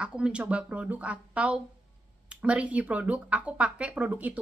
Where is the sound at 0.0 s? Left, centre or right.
Right.